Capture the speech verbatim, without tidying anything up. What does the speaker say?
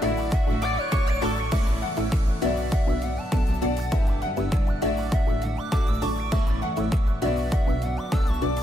(no speech)